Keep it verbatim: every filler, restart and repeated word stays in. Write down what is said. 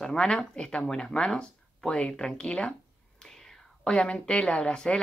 Hermana está en buenas manos, puede ir tranquila. Obviamente la abracé.